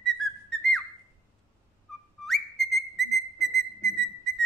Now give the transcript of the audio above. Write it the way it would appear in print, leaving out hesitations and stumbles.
(no speech)